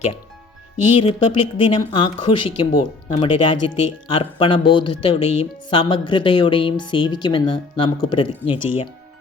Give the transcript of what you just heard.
ഈ റിപ്പബ്ലിക് ദിനം ആഘോഷിക്കുമ്പോൾ നമ്മുടെ രാജ്യത്തെ അർപ്പണബോധത്തോടെയും സമഗ്രതയോടെയും സേവിക്കുമെന്ന് നമുക്ക് പ്രതിജ്ഞ ചെയ്യാം.